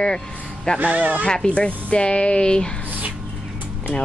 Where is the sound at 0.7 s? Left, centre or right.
Right.